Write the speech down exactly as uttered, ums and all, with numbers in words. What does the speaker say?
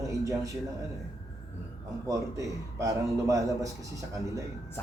Injunction ng ano eh. Ang korte eh. Parang lumalabas kasi sa kanila eh. Sa